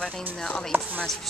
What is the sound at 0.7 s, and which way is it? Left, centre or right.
Speech, right.